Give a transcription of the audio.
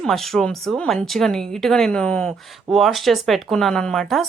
Mushrooms మంచిగా నీట్గా నేను వాష్ చేసి పెట్టుకున్నాను అనమాట.